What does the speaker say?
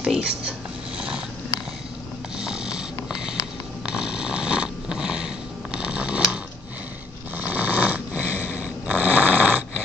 Face.